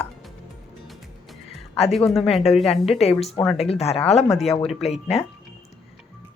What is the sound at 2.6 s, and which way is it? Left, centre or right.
A woman's voice, left.